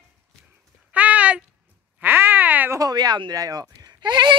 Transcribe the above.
Här! Här var vi andra, ja. Hej!